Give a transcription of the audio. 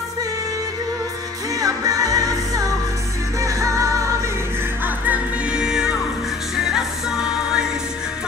Filhos, que a bênção se derrame até 1000 gerações.